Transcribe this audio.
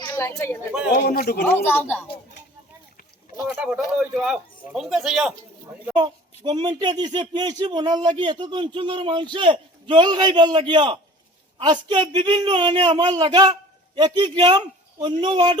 গভর্নমেন্টে দিছে পিএইচসি বনার লাগি, এত অঞ্চলের মানুষে জল খাইবার লাগিয়া। আজকে বিভিন্ন আনে আমার লাগা একই গ্রাম অন্য ওয়ার্ড।